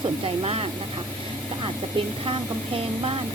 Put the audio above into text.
สนใจมากนะคะ ก็อาจจะเป็นข้างกำแพงบ้าน